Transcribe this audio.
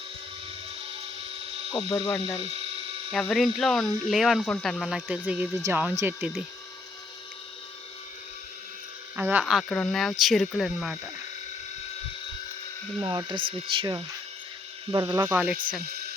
కొబ్బరి బొండాలు ఎవరింట్లో లేవనుకుంటాను మరి నాకు తెలిసి. ఇది జామ చెట్టు ఇది. అలా అక్కడ ఉన్న చెరుకులు అనమాట. మోటార్ స్విచ్ బురదలో కాలెట్సాను.